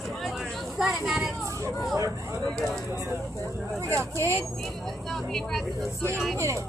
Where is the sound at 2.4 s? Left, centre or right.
Centre.